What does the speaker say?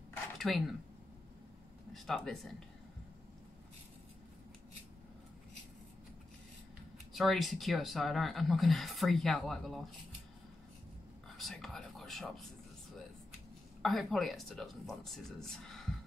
Between them. Let's start this end. It's already secure, so I'm not going to freak out like the last one. I'm so glad I've got sharp scissors for this. I hope polyester doesn't want scissors.